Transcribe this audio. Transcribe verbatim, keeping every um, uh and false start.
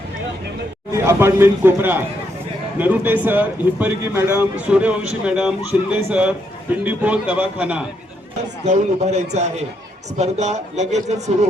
Apartment कोपरा, Narute sir, Hippargi madam, Suryavanshi madam, Shinde sir, Pindipol दवाखाना जाऊन उभं राहायचं आहे. स्पर्धा लगेचच सुरू.